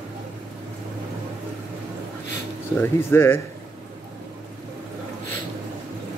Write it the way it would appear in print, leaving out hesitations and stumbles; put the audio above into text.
So he's there.